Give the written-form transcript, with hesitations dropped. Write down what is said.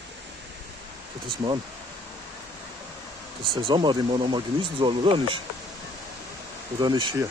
Guck das mal an. Das ist der Sommer, den man noch mal genießen soll, oder nicht? Oder nicht hier?